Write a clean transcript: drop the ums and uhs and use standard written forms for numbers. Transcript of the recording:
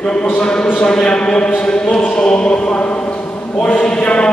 Και όπως ακούσαμε απόψε τόσο όμορφα, όχι για